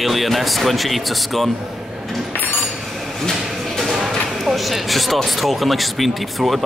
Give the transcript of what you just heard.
Alien-esque when she eats a scone. She starts talking like she's been deep-throated